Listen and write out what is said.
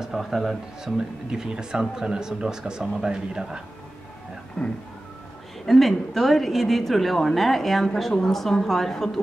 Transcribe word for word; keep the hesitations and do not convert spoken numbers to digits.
Eller som de fire sentrene som da skal samarbeide videre. Ja. En mentor i de utrolige årene er en person som har fått.